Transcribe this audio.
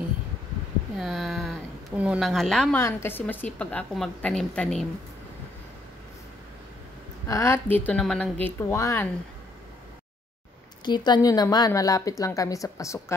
Yan, puno ng halaman kasi masipag ako magtanim-tanim. At dito naman ang gate 1. Kita nyo naman, malapit lang kami sa pasukan.